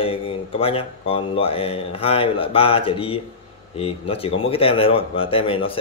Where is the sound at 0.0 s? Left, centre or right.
Centre.